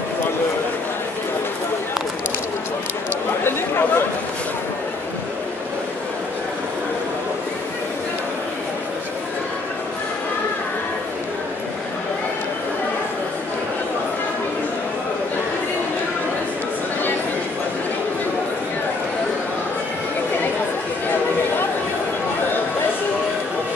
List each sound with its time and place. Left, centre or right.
3.4 s chatter: left